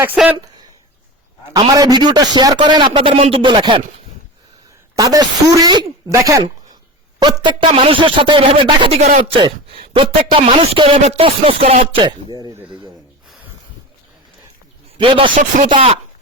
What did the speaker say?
দেখছেন, আমার এই ভিডিওটা শেয়ার করেন, আপনাদের মন্তব্য লেখেন। তাদের চুরি দেখেন, প্রত্যেকটা মানুষের সাথে এভাবে ডাকাতি করা হচ্ছে, প্রত্যেকটা মানুষকে এভাবে তছনছ করা হচ্ছে। প্রিয় দর্শক শ্রোতা,